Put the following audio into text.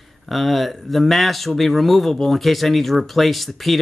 The mast will be removable in case I need to replace the